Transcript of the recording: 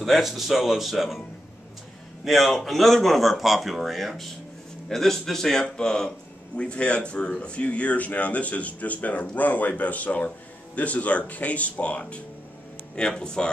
So that's the Solo 7. Now, another one of our popular amps, and this amp we've had for a few years now, and this has just been a runaway bestseller. This is our K-Spot amplifier.